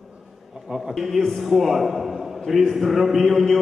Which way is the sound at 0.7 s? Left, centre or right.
Centre.